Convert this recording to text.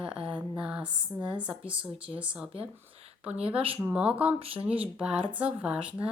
na sny, zapisujcie je sobie, ponieważ mogą przynieść bardzo ważne